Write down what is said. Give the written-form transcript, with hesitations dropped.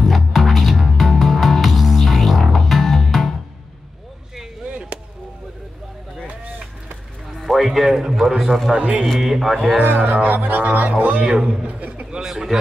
Baik, barusan tadi ada Rafa Audio sudah.